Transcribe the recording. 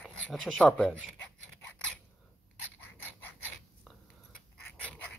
That's a sharp edge.